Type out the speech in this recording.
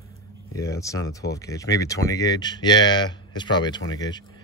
Yeah, it's not a 12 gauge. Maybe 20 gauge. Yeah, it's probably a 20 gauge.